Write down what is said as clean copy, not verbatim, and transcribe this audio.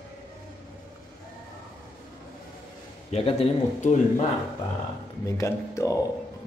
Y acá tenemos todo el mapa, me encantó.